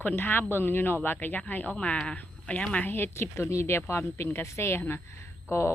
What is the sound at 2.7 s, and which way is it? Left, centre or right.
Speech, left.